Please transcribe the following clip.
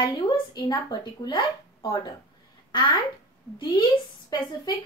Values in a particular order, and these specific